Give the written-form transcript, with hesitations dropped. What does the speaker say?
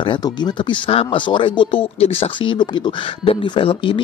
Atau gimana, tapi sama sore gue tuh jadi saksi hidup gitu. Dan di film ini.